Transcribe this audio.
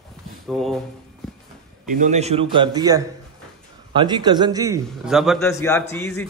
तो इन्होंने शुरू कर दिया है। हाँ जी कज़न जी, ज़बरदस्त यार, चीज़ ही।